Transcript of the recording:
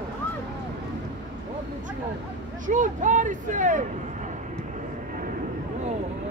Odlično! Šut, Harise!